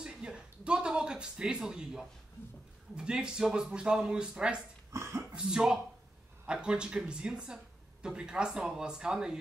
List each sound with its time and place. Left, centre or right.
0.0 s speech: centre
4.9 s a sound: right
5.3 s speech: centre